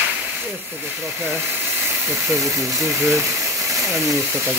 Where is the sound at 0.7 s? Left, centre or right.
Right.